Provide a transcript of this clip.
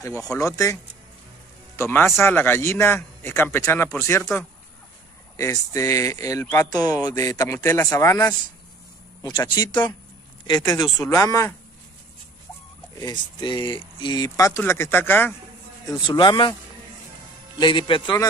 El guajolote. Tomasa, la gallina, es campechana, por cierto. El pato de Tamulté, Las Sabanas, muchachito. Este es de Usuluama. Y Pátula, que está acá, de Usuluama. Lady Petrona.